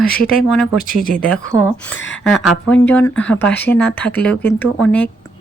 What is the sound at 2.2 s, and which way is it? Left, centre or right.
Speech, centre.